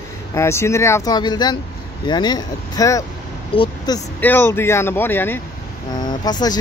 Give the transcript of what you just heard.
Shineray avtomobildan, ya'ni T30L degani bor, ya'ni passajir.